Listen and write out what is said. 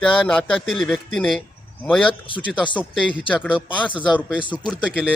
त्या नात्यातील व्यक्तीने मयत सुचिता सोपटे हिच्याकडं 5,000 रुपये सुपूर्त केले.